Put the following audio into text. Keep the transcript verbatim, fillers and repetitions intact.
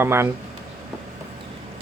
ประมาณ